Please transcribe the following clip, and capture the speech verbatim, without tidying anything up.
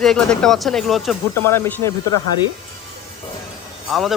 এগুলো দেখতে পাচ্ছেন, এগুলো হচ্ছে ভুট্টা মারা মেশিনের ভিতরে হাঁড়ি। আমাদের।